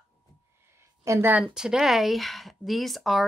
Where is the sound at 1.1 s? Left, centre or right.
Right.